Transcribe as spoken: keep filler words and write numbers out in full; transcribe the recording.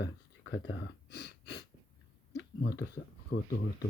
คาถา โมตัสสะภะคะวะโตอะระหะโต